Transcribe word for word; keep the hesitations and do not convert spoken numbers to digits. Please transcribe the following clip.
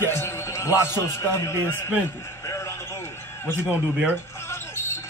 Blocks your stuff and then spent it. What you gonna do, Barrett?